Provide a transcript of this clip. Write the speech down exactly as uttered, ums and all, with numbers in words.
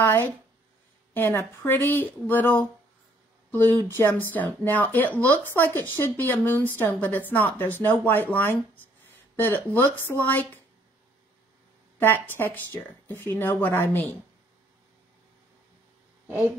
And a pretty little blue gemstone. Now, it looks like it should be a moonstone, but it's not. There's no white lines, but it looks like that texture, if you know what I mean. Okay.